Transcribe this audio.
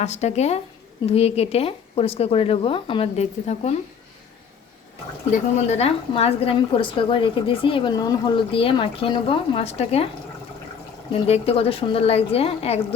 মাছটাকে ধুয়ে কেটে পরিষ্কার করে নেবো, আমরা দেখতে থাকুন। দেখুন বন্ধুরা, মাছগুলো আমি পরিষ্কার করে রেখে দিয়েছি। এবার নুন হলুদ দিয়ে মাখিয়ে নেবো মাছটাকে। দেখতে কত সুন্দর লাগছে, একদম।